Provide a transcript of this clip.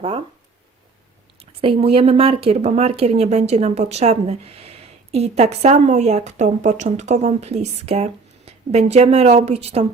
Zdejmujemy markier, bo markier nie będzie nam potrzebny. I tak samo jak tą początkową pliskę, będziemy robić tą